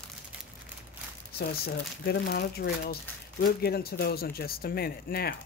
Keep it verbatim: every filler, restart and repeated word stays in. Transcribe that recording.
So it's a good amount of drills. We'll get into those in just a minute. Now,